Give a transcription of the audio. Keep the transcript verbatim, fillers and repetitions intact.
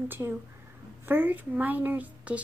To Verge Miner's Dish.